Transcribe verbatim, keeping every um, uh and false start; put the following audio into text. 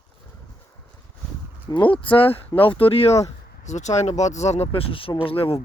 Ну, це на авторія, звичайно, багато зараз напишуть, що, можливо,